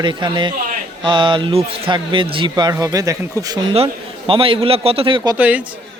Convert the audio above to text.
এখানে লুপ থাকবে, জিপার হবে। দেখেন খুব সুন্দর। মামা এগুলা কত থেকে কত এজ?